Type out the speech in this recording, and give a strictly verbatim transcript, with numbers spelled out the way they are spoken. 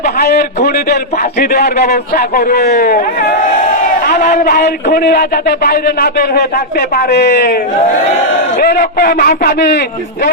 ভাইয়ের খুনিদের ফাঁসি দেওয়ার ব্যবস্থা করুন। আমার ভাইয়ের খুনিরা যাতে বাইরে না বের হয়ে থাকতে পারে। এরকম আসামি।